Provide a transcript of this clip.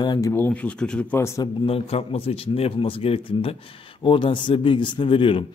Herhangi bir olumsuz kötülük varsa bunların kalkması için ne yapılması gerektiğini de oradan size bilgisini veriyorum.